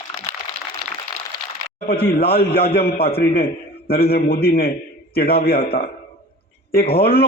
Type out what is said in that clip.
પછી લાલ જાજમ પાથરીને નરેન્દ્ર મોદીને તેડાવ્યા હતા. એક હોલનો.